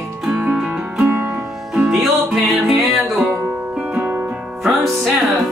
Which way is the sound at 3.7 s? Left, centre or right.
Centre.